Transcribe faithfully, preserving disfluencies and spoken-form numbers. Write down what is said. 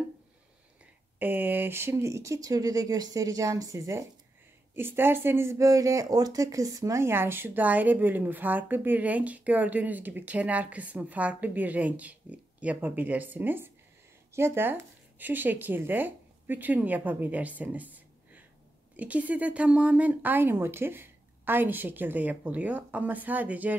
Ee, şimdi iki türlü de göstereceğim size. İsterseniz böyle orta kısmı, yani şu daire bölümü farklı bir renk, gördüğünüz gibi kenar kısmı farklı bir renk yapabilirsiniz. Ya da şu şekilde bütün yapabilirsiniz. İkisi de tamamen aynı motif, aynı şekilde yapılıyor ama sadece